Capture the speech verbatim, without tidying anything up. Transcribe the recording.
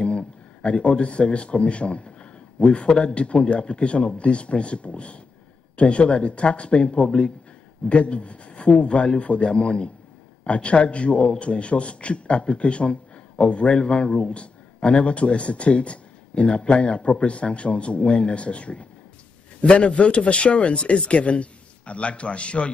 At the Audit Service Commission will further deepen the application of these principles to ensure that the tax-paying public get full value for their money. I charge you all to ensure strict application of relevant rules and never to hesitate in applying appropriate sanctions when necessary. Then a vote of assurance is given. I'd like to assure you.